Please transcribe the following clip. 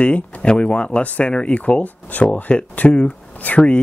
And we want less than or equal, so we'll hit 2, 3.